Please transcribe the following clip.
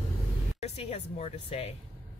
Chrissy has more to say.